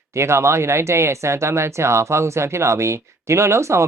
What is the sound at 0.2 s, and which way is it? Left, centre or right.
Speech, right.